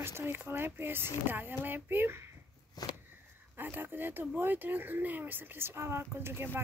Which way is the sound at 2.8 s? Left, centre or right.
Left.